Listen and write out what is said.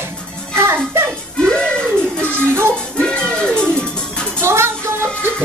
反対、後ろ、双眼鏡を作って。